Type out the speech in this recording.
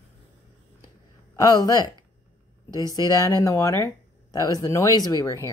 Oh, look. Do you see that in the water? That was the noise we were hearing.